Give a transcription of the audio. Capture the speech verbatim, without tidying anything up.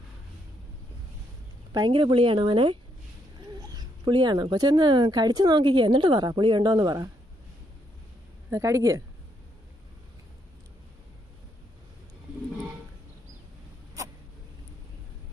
ഭയങ്കര പുളിയാണോ മോനെ? പുളിയാണോ? കൊച്ചൊന്ന് കടിച്ചു നോക്കിക്കേ, എന്നിട്ട് പറ പുളിയുണ്ടോന്ന് പറ. ആ, കടിക്ക്.